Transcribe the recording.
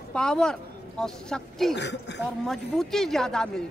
Power और शक्ति और मजबूती ज़्यादा मिल।